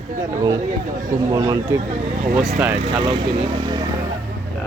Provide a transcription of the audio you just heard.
এবং খুব মর্মান্তিক অবস্থায় চালক যিনি।